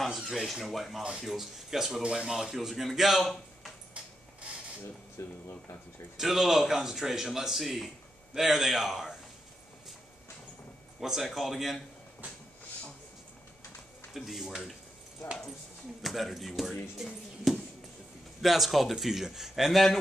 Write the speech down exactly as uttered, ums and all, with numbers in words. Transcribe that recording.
Concentration of white molecules. Guess where the white molecules are gonna go? To the low concentration. To the low concentration. Let's see. There they are. What's that called again? The D word. The better D word. That's called diffusion. And then